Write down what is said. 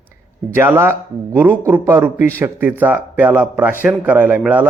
ज्याला गुरुकृपारूपी शक्तीचा प्याला प्राशन करायला मिळाला.